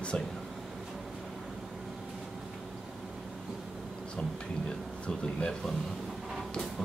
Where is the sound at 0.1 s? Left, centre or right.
Left.